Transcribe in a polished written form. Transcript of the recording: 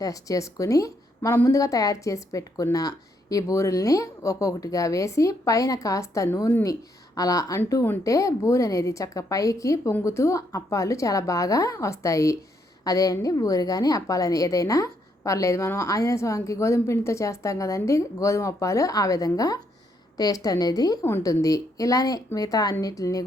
Test చేసుకుని మనం ముందుగా తయారు చేసి పెట్టుకున్న ఈ బూరెల్ని ఒక్కొక్కటిగా వేసి పైన కాస్త నూనెని అలా అంటూ ఉంటే బూరె అనేది చక్క పైకి పొంగుతూ అప్పాలు చాలా బాగా వస్తాయి. అదే అండి, బూరె కానీ అప్పాలని ఏదైనా పర్లేదు. మనం ఆంజనేయ స్వామికి గోధుమ పిండితో చేస్తాం కదండి గోధుమ అప్పాలు, ఆ విధంగా టేస్ట్ అనేది ఉంటుంది. ఇలానే మిగతా అన్నిటిని.